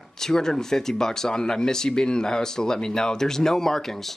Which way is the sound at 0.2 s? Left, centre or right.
Centre.